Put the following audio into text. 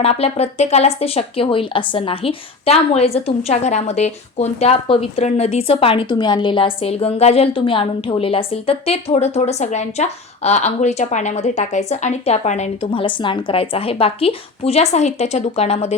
पण आपल्या प्रत्येकालाच ते शक्य होईल असं नाही. त्यामुळे जर तुमच्या घरामध्ये कोणत्या पवित्र नदीचं पाणी तुम्ही आणलेलं असेल, गंगाजल तुम्ही आणून ठेवलेलं असेल, तर ते थोडं थोडं सगळ्यांच्या आंघोळीच्या पाण्यामध्ये टाकायचं आणि त्या पाण्याने तुम्हाला स्नान करायचं आहे. बाकी पूजा साहित्याच्या दुकानामध्ये.